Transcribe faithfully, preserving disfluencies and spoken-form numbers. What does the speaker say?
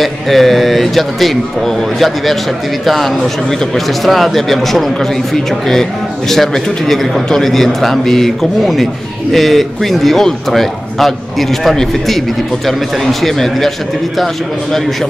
Eh, già da tempo, già diverse attività hanno seguito queste strade, abbiamo solo un caseificio che serve tutti gli agricoltori di entrambi i comuni e quindi oltre ai risparmi effettivi di poter mettere insieme diverse attività, secondo me riusciamo